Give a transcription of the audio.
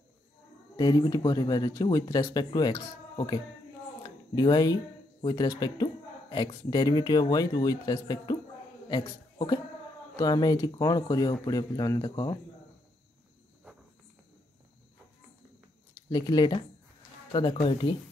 Derivative କରିବାର ଅଛି with respect to x, okay? Dy with respect to x, derivative of y with respect to x, okay? ତ ଆମେ ଏଠି କ'ଣ କରିବାକୁ ପଡ଼ିବ ପିଲାମାନେ? ଦେଖ, ଲେଖିଲେ ଏଇଟା। ତ ଦେଖ ଏଠି।